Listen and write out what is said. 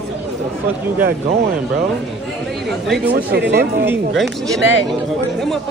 What the fuck you got going, bro? Nigga, what the fuck? You eating grapes and shit? Get back.